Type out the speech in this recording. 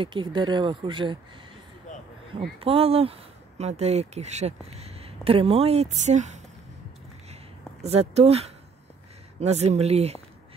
Деяких деревах вже опало, на деяких ще тримається. Зато на землі.